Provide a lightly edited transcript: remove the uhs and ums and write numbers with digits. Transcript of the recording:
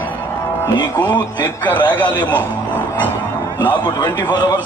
నీకు తిక్క రేగాలేమో, నాకు 24 అవర్స్.